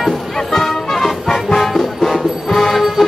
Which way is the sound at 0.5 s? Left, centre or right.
Centre.